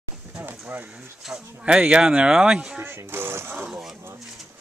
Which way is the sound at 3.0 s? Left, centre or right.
Right.